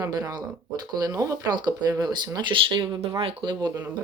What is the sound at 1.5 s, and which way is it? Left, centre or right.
Speech, right.